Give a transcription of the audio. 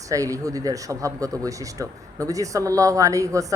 ইসরাইল ইহুদিদের স্বভাবগত বৈশিষ্ট্য। নবীজি সাল্লাল্লাহু আলাইহি।